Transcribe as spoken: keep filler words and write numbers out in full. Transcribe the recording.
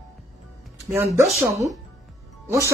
Men anndan chanm ou, on.